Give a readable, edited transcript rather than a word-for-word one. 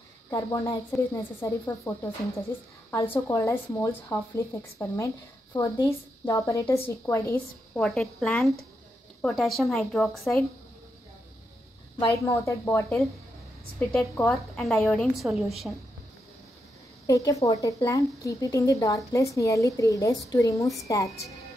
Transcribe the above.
Carbon dioxide is necessary for photosynthesis, also called as Moll's half-leaf experiment. For this, the apparatus required is potted plant, potassium hydroxide, wide-mouthed bottle, splitted cork and iodine solution. Take a potted plant, keep it in the dark place nearly 3 days to remove starch.